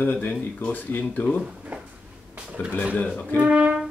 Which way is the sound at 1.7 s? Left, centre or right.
Right.